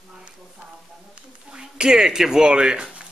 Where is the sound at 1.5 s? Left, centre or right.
Right.